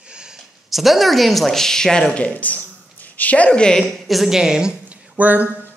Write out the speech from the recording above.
So then there are games like Shadowgate. Shadowgate is a game where